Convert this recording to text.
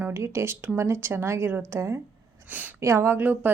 ನೋಡಿ, ಟೇಸ್ಟ್ ತುಂಬಾ ಚೆನ್ನಾಗಿರುತ್ತೆ. ಯಾವಾಗಲೂ.